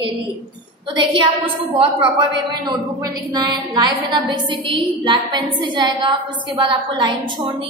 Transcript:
लिए। तो देखिए, आपको उसको बहुत प्रॉपर वे में नोटबुक में लिखना है। Life in a big city black pen से जाएगा, उसके बाद आपको लाइन छोड़नी।